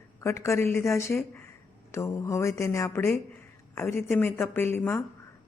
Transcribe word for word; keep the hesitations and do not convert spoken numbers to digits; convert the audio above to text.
Cut કરી લીધા છે. તો હવે તેને આપણે આવી રીતે મેં તપેલીમાં.